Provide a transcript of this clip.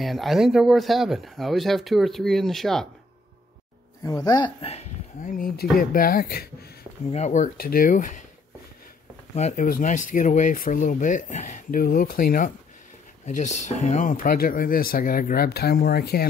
And I think they're worth having. I always have 2 or 3 in the shop. And with that, I need to get back. I've got work to do. But it was nice to get away for a little bit, do a little cleanup. I just, you know, a project like this, I gotta grab time where I can.